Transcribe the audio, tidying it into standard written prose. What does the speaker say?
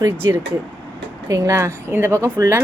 Fridge இருக்குது. ஓகேங்களா? இந்த பக்கம் ஃபுல்லாக.